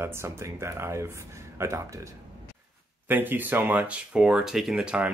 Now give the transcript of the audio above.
That's something that I've adopted. Thank you so much for taking the time.